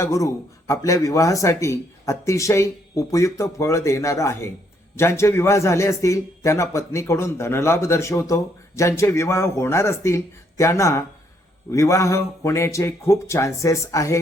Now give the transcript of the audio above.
गुरु आपल्या विवाहासाठी अतिशय उपयुक्त फळ देणार आहे. ज्यांचे विवाह झाले असतील त्यांना पत्नीकडून धनलाभ दर्शवतो. ज्यांचे विवाह होणार असतील त्यांना विवाह होण्याचे खूप चान्सेस आहे.